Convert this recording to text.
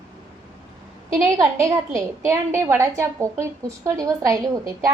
तिने एक अंडे घातले. ते अंडे वडाच्या पोकळीत पुष्कळ दिवस राहिले होते. त्या.